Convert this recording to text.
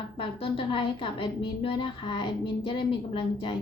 ปักต้นตะไคร้ให้กับแอดมินด้วยนะคะแอดมินจะได้มีกำลังใจ